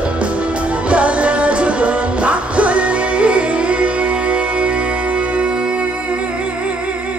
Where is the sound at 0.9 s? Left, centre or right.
Right.